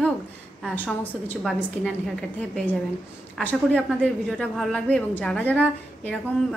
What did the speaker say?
হোক, সমস্ত কিছু বাবি skin and hair care থেকে পেয়ে যাবেন। আশা করি আপনাদের ভিডিওটা ভালো লাগবে এবং যারা যারা এরকম।